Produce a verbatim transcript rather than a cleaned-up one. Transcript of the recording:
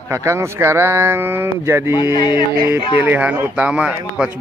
Kakang sekarang jadi pilihan utama Coach.